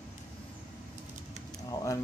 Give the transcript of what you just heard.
I'll